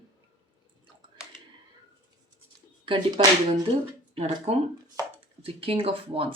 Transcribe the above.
கண்டிப்பாக இது வந்து நடக்கும். The King of Wands.